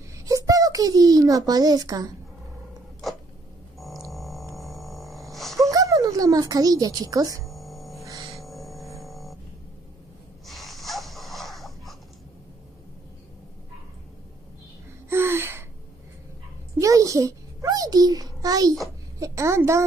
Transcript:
Espero que Didi no aparezca. Pongámonos la mascarilla, chicos. Yo dije, muy ay, anda.